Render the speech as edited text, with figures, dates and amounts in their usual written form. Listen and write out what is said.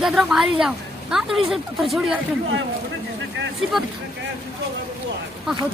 मारी जाओ ना थोड़ी से पत्थर छोड़ी।